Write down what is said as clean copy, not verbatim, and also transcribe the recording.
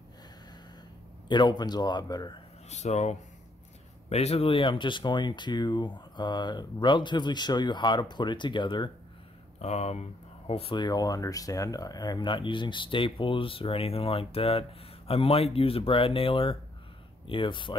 It opens a lot better. So basically, I'm just going to relatively show you how to put it together. Hopefully you'll understand. I'm not using staples or anything like that. I might use a brad nailer if I